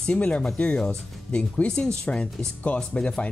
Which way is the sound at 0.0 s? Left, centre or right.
Left.